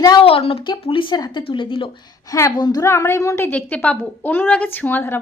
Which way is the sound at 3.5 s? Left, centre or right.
Centre.